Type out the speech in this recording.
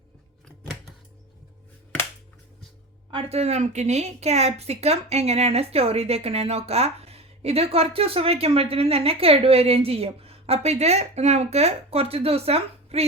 അടുത്തത് നമുക്കിനി ക്യാപ്സിക്കം എങ്ങനെയാണ് സ്റ്റോർ ചെയ്തേക്കണേന്ന് നോക്കാം. ഇത് കുറച്ച് ദിവസം വയ്ക്കുമ്പോഴത്തേനും തന്നെ കേടുവരികയും ചെയ്യും. അപ്പോൾ ഇത് നമുക്ക് കുറച്ച് ദിവസം